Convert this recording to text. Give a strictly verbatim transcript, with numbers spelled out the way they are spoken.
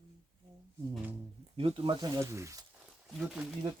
음, 이것도 마찬가지. 이것도 이백.